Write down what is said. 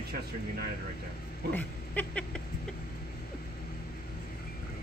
Manchester United right there.